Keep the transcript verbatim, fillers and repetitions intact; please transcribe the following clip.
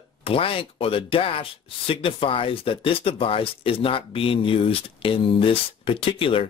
Blank or the dash signifies that this device is not being used in this particular